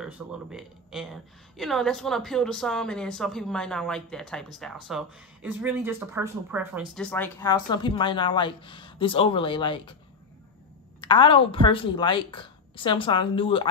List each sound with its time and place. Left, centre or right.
0.0 s a woman's voice: centre
11.0 s speech: centre